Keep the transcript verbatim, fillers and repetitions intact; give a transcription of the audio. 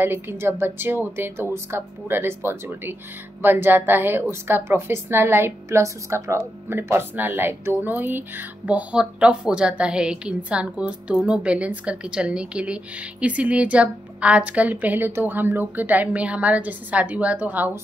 लेकिन जब बच्चे होते हैं तो उसका पूरा रिस्पॉन्सिबिलिटी बन जाता है, उसका professional life plus उसका माने पर्सनल लाइफ दोनों ही बहुत टफ हो जाता है एक इंसान को दोनों बैलेंस करके चलने के लिए। इसीलिए जब आजकल, पहले तो हम लोग के टाइम में हमारा जैसे शादी हुआ तो हाउस।